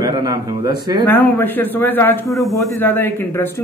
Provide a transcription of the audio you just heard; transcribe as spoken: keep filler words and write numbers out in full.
मेरा नाम है मुदस्सिर, मैं हूं मुबशिर। सो गाइस आज की वीडियो बहुत ही ज्यादा एक इंटरेस्टिंग।